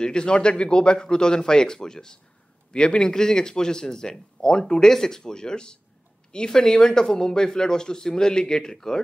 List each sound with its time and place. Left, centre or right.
0.0 s speech: left